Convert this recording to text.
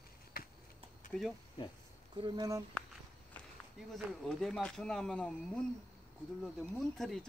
그죠? 네. 그러면은 이것을 어디에 맞추냐면은 문 구들로데 문틀이.